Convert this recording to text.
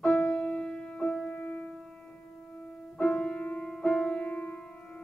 (no speech)